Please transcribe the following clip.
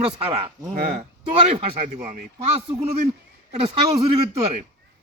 ছাড়া হ্যাঁ। তোমারই ফাঁসাই দিব আমি। পাঁচু কোনোদিন একটা ছাগল চুরি করতে পারে?